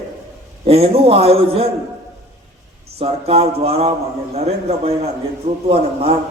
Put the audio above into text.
એનું આયોજન સરકાર દ્વારા માન્ય નરેન્દ્રભાઈના નેતૃત્વ અને